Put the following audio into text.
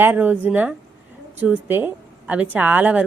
రోజున చూస్తే అవి చాలా వరకు.